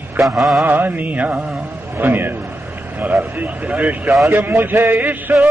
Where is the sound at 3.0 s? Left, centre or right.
Right.